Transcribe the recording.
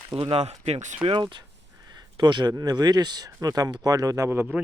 Луна Pink Swirl. Теж не виріс. Ну, там буквально одна була брунька.